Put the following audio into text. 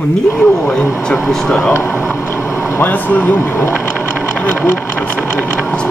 2秒延着したらマイナス4秒で5プラス。